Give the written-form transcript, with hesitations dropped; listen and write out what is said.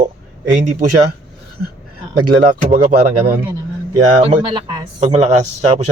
Eh hindi po siya nagla-lock, kumbaga parang ganun. Ganun. Kaya Pag malakas. Pag malakas, tsaka po siya.